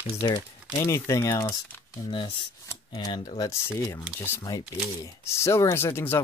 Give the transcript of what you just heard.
Is there anything else in this? And let's see, it just might be. So we're going to start things off.